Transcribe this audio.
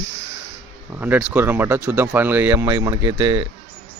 100 score అనమాట. చూద్దాం ఫైనల్గా ఏ అమ్మాయి మనకైతే.